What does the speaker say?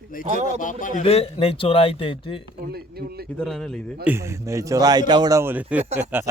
ഇത് നെയ്ച്ചോറായിട്ടായിട്ട്. ഇതറാനല്ലേ ഇത്? നെയ്ച്ചോറായിട്ടാ വിടാൻ പോലെ.